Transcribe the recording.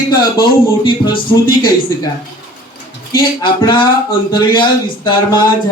એક બહુ મોટી ફલશ્રુતિ કહી શકાય કે આપણા અંતરિયાળ વિસ્તારમાં.